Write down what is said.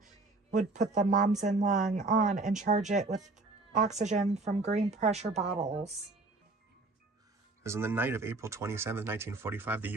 Would put the Momsen lung on and charge it with oxygen from green pressure bottles. As on the night of April 27, 1945, the